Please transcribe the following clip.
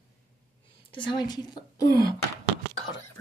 Does that my teeth look? Ugh. God.